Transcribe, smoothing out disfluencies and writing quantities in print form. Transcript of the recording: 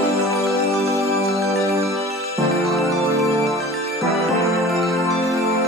(no speech)